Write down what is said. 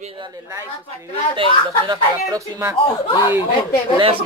Dale like, suscribirte y los miro hasta la próxima. Y let's